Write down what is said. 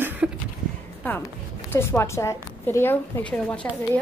Just watch that video. Make sure to watch that video.